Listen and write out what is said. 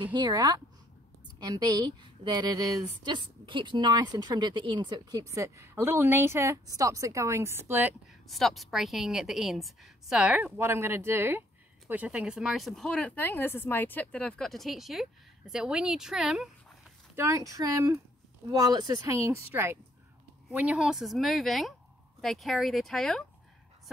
Hair out, and B, that it is just kept nice and trimmed at the end, so it keeps it a little neater, stops it going split, stops breaking at the ends. So what I'm going to do, which I think is the most important thing, this is my tip that I've got to teach you, is that when you trim, don't trim while it's just hanging straight. When your horse is moving, they carry their tail.